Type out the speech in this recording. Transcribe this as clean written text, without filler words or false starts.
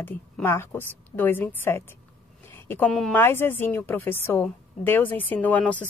Marcos 2:27. E como mais exímio professor, Deus ensinou a nossos